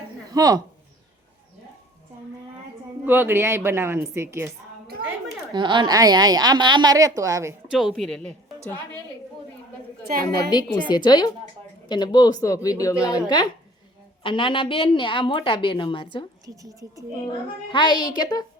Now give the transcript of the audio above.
હો, ગોગડી આય બનાવવાનું છે કેસ. અને આય આય આમાં આમાં રેતો આવે. જો, ઊભી રે, લે જો. આમાં દીકુ છે, જોયું? એને બહુ શોખ વિડીયોમાં આવવાનો કા. આ નાના બેન ને આ મોટા બેન અમાર. જો, હાય કે તો.